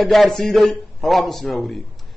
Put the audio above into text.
Gaarsiiday. Rawaa Muslima wariyey.